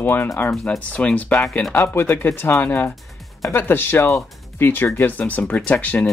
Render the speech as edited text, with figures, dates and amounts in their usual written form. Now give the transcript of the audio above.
One arm that swings back and up with a katana. I bet the shell feature gives them some protection.